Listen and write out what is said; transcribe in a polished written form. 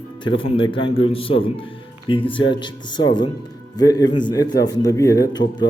Telefonun ekran görüntüsü alın, bilgisayar çıktısı alın ve evinizin etrafında bir yere toprağa.